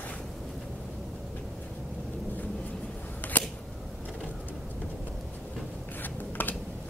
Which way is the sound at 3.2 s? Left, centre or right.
Left.